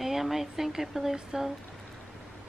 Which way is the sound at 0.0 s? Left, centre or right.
Centre.